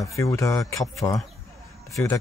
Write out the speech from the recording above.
Filter cover, the filter.